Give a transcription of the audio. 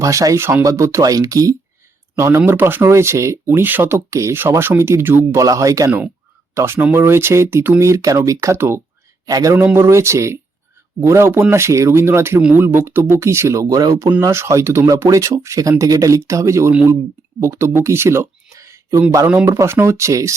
ভাষায় সংবাদপত্র আইন কি? 9 নম্বর প্রশ্ন রয়েছে, 19 শতককে সভা সমিতির যুগ বলা হয় কেন? 10 নম্বর রয়েছে, তিতুমীর কেন বিখ্যাত? 11 নম্বর রয়েছে, গোরা উপন্যাসে রবীন্দ্রনাথের মূল বক্তব্য কী ছিল? গোরা উপন্যাস হয়তো তোমরা পড়েছো, সেখান থেকে এটা লিখতে হবে যে ওর মূল বক্তব্য কী ছিল। এবং 12 নম্বর প্রশ্ন হচ্ছে,